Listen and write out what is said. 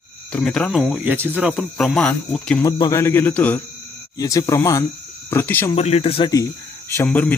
तर मित्रांनो, याचे जर आपण प्रमाण व किंमत बघायला गेलं तर याचे प्रमाण प्रति 100 लिटरसाठी 100 मिली.